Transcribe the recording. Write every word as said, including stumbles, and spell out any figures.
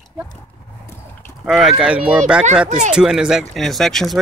Alright guys, we're back at this two intersections.